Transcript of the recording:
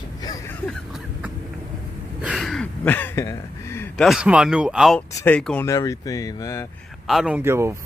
Man, that's my new outtake on everything, man. I don't give a